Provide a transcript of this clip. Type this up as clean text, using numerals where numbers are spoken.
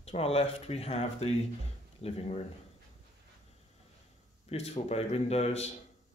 To our left we have the living room. Beautiful bay windows.